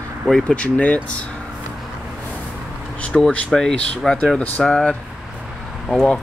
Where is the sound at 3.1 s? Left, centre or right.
Left.